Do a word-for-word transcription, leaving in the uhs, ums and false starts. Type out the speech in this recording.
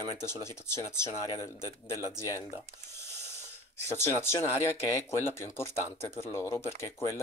Sulla situazione azionaria del- de- dell'azienda. Situazione azionaria che è quella più importante per loro perché è quella